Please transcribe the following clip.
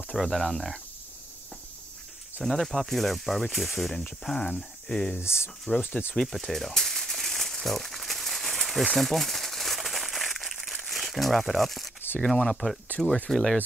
Throw that on there. So another popular barbecue food in Japan is roasted sweet potato. So very simple. Just going to wrap it up. So you're going to want to put 2 or 3 layers.